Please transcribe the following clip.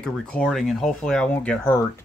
A recording, and hopefully I won't get hurt.